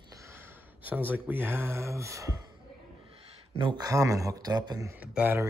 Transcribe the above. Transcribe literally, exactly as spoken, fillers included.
Sounds like we have no common hooked up and the battery.